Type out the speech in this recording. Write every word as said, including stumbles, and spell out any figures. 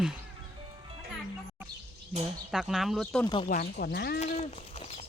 เดี๋ยวตักน้ำรดต้นผักหวานก่อนนะ